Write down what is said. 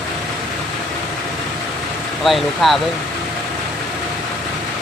เอาไว้ให้ลูกค้าเบิ่ง